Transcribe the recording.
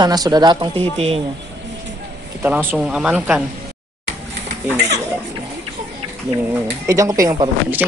Sana sudah datang tihi-tihinya. Kita langsung amankan. Ini dia lagi. Ini, ini. Eh, jangan kau pegang, Pak. Di sini.